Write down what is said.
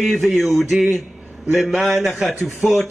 ויהודי למען החטופות.